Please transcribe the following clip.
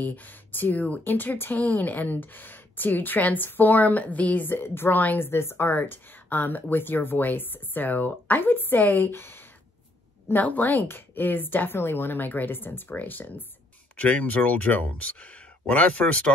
To entertain and to transform these drawings, this art, with your voice. So I would say Mel Blanc is definitely one of my greatest inspirations. James Earl Jones. When I first started